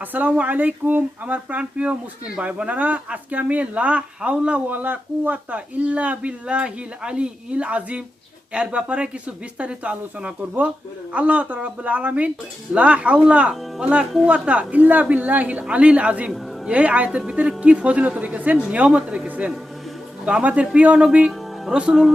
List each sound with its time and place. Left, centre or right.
0.0 s speech: right
15.6 s speech: right